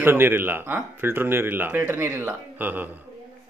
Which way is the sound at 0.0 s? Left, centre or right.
Right.